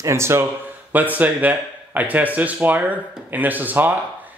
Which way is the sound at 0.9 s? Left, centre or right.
Right.